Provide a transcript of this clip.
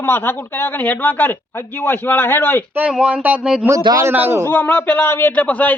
માથાકૂટ કર્યા વગર હેડવા કર, હગ્ગી વાસવાળા હેડ હોય. તોય મોનતા જ નહીં, હું ઝાડ ના છું હમણાં પેલા આવી એટલે પછી.